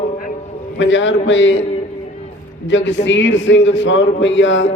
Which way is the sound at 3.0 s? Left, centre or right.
Left.